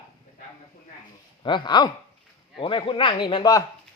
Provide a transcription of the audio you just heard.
ไปตามแม่คุณนั่ง เอ้อเอา โอ้แม่คุณนั่งนี่แม่นบ่